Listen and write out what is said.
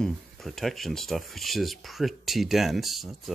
Protection stuff, which is pretty dense. That's